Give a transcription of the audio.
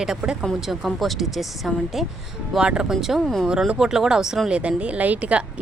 అప్పుడే కొంచెం compost ఇచ్చేసామంటే water కొంచెం 2 పూటలు కూడా అవసరం లేదండి. లైట్గా.